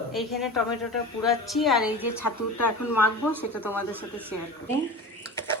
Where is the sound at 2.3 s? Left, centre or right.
Left.